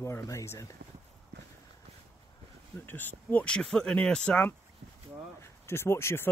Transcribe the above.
Were amazing. Just watch your foot in here, Sam. What? Just watch your foot.